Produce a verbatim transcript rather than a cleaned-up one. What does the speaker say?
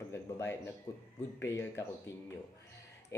Pag nagbabayad, nag good payer ka, continue.